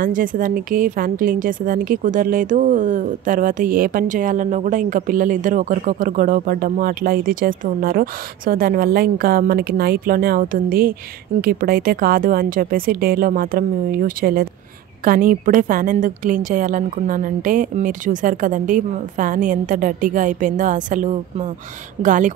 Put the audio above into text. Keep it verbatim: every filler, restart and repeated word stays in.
చేసేదానికి, fan clean చేసేదానికి కుదరలేదు. తర్వాత ఏ పని చేయాలన్నా కూడా ఇంకా పిల్లలు ఇద్దరు ఒకరికొకరు గొడవ పడ్డము అట్లా ఇది చేస్తూ ఉన్నారు. సో దానివల్ల ఇంకా మనకి నైట్లోనే అవుతుంది, ఇంక ఇప్పుడైతే కాదు అని చెప్పేసి డేలో మాత్రం యూజ్ చేయలేదు. కానీ ఇప్పుడే ఫ్యాన్ ఎందుకు క్లీన్ చేయాలనుకున్నానంటే, మీరు చూసారు కదండి ఫ్యాన్ ఎంత డర్టీగా అయిపోయిందో, అసలు గాలి.